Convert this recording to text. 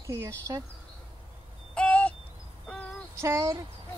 Jakie jeszcze?